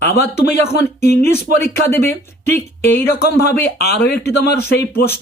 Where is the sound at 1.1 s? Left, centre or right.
Left.